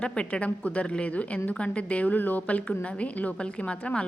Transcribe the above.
పెట్టడం కుదరలేదు, ఎందుకంటే దేవుళ్ళు లోపలికి ఉన్నవి, లోపలికి మాత్రం.